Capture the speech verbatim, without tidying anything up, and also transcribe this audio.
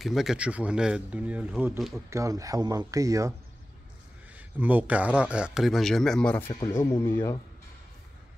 كما كتشوفوا هنايا الدنيا الهدوء calme، الحومه نقية، موقع رائع، قريبا جميع المرافق العمومية.